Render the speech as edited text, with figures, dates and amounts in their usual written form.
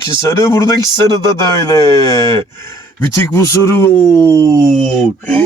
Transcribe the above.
Sarı, buradaki sarı da öyle. Bir tek bu sarı var.